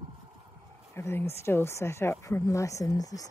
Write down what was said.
Everything's still set up from lessons.